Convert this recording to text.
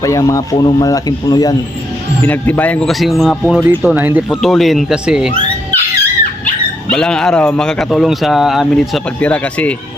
Pa yung mga puno, malaking puno yan. Pinagtibayan ko kasi yung mga puno dito na hindi putulin kasi balang araw makakatulong sa amin dito sa pagtira kasi.